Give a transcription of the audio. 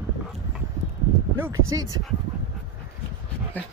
Nuke, seat.